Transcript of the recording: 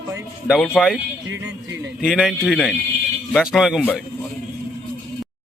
55 3939। 3939। ভাই, আসসালামু আলাইকুম ভাই।